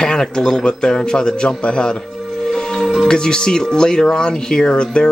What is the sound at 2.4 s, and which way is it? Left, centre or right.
Music, centre.